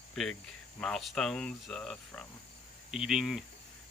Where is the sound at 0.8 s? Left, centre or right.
Centre.